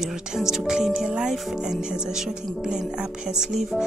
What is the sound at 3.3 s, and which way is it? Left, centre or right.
Speech, centre.